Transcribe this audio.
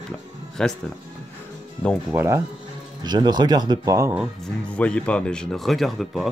Là. Reste là. Donc voilà. Je ne regarde pas, hein. Vous ne me voyez pas, mais je ne regarde pas.